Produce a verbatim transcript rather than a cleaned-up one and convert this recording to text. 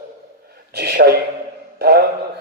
Dzisiaj Pan.